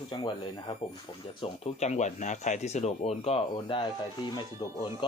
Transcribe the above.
ทุกจังหวัดเลยนะครับผมจะส่งทุกจังหวัดนะใครที่สะดวกโอนก็โอนได้ใครที่ไม่สะดวกโอนก็